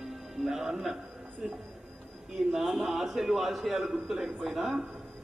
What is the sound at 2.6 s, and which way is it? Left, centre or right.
A man's voice, centre.